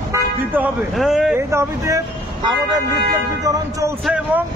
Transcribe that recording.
দিতে হবে। এই দাবিতে আমাদের লিফলেট বিতরণ চলছে এবং।